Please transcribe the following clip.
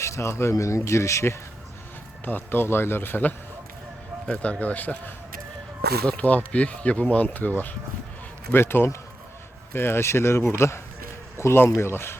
İşte AVM'nin girişi, tahta olayları falan. Evet arkadaşlar. Burada tuhaf bir yapı mantığı var. Beton veya şeyleri burada kullanmıyorlar.